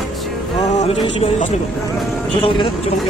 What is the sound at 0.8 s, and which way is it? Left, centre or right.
Speech, centre.